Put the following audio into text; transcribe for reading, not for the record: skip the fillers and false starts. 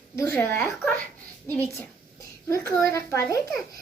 Дуже легко. Дивіться, ви коли так падаєте,